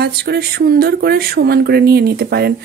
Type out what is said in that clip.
ভাঁজ করে সুন্দর করে সমান করে নিয়ে নিতে পারেন।